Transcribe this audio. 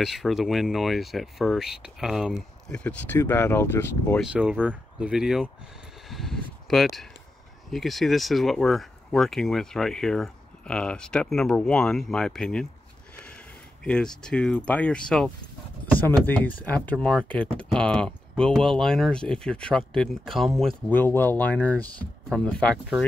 For the wind noise at first. If it's too bad, I'll just voice over the video. But you can see this is what we're working with right here. Step number one, my opinion, is to buy yourself some of these aftermarket wheelwell liners if your truck didn't come with wheel well liners from the factory.